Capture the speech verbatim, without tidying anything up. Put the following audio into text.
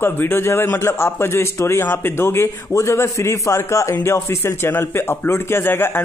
Video जो है भाई मतलब आपका जो स्टोरी यहाँ पे दोगे वो जो है फ्री फायर का India official channel पे अपलोड किया जाएगा। एंड।